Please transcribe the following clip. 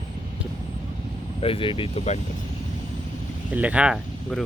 এই যে এটাই তো বানতাছে। লেখা গুরু।